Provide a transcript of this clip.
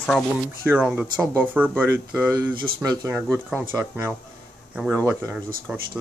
Problem here on the top buffer, but it is just making a good contact now, and we're lucky there's a scotch tape.